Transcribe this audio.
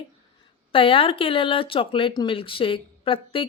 तयार केलेलं chocolate milkshake प्रत्येक.